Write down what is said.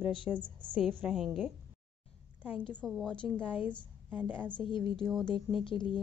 Brushes safe रहेंगे। Thank you for watching guys, and ऐसे ही video देखने के लिए।